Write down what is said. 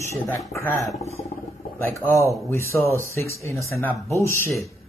That crap. Like, oh, we saw six innocent. That bullshit.